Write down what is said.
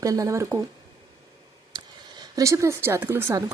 నెలల వరకు వృషభ రాశి జాతకులకు సానుకూల.